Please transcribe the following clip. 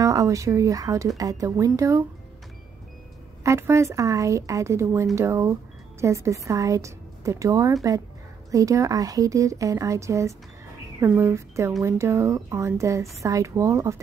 Now I will show you how to add the window. At first I added a window just beside the door, but later I hate it and I just removed the window on the side wall of